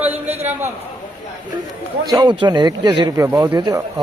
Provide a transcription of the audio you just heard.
1481 રૂપિયા ભાવ થયો છે.